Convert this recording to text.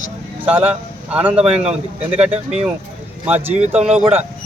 చాలా ఆనందమయంగా ఉంది. ఎందుకంటే మేము మా జీవితంలో కూడా